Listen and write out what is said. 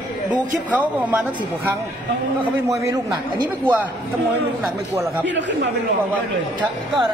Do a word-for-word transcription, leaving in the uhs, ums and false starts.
ดูคลิปเขาประมาณนักสิบกว่าครั้งก็เขาไม่มวยมีลูกหนัก อันนี้ไม่กลัวถ้ามวยไม่มีลูกหนักไม่กลัวหรอกครับ พี่เราขึ้นมาเป็นรอง บอกว่า เลย ก็